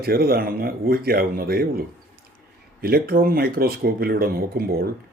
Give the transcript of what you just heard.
ചെറുതാണെന്ന് ഊഹിക്കാവുന്നതേ ഉള്ളൂ. ഇലക്ട്രോൺ മൈക്രോസ്കോപ്പിലൂടെ നോക്കുമ്പോൾ.